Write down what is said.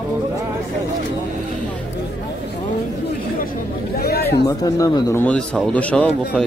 Қимата намедонам, ози савдо шава бохай.